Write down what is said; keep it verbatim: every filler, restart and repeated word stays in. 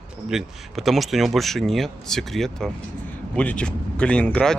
Блин, потому что у него больше нет секретов. Будете в Калининграде.